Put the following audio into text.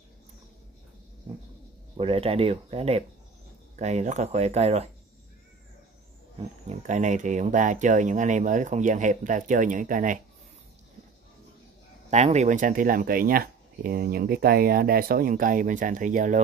Bộ rễ trải đều khá đẹp, cây rất là khỏe cây rồi. Những cây này thì chúng ta chơi, những anh em ở không gian hẹp chúng ta chơi những cây này. Tán thì bên Sanh thì làm kỹ nha. Thì những cái cây, đa số những cây bên Sanh thì giao lưu.